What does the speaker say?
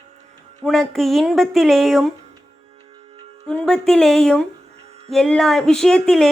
உனக்கு இன்பத்திலேயும் துன்பத்திலேயும் எல்லா விஷயத்திலேயும்.